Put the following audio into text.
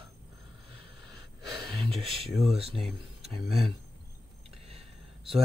In Jeshua's name, amen. So.